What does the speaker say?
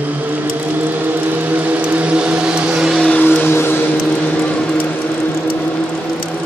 (no speech)